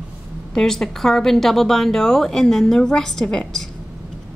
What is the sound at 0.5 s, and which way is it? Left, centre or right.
A woman's voice, centre.